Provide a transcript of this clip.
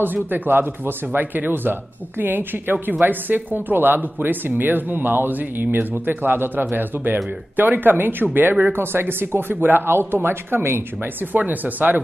E o teclado que você vai querer usar. O cliente é o que vai ser controlado por esse mesmo mouse e mesmo teclado através do Barrier. Teoricamente, o Barrier consegue se configurar automaticamente, mas se for necessário,